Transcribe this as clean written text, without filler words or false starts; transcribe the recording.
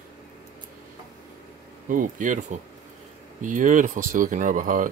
Ooh, beautiful. Beautiful silicon rubber